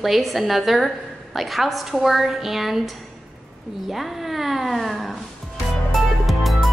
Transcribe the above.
Place, another like house tour, and yeah.